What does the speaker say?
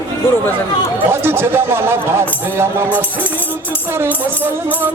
বাজছে দামামা, বাজবে আমামা, শির উঁচু করে মুসলমান।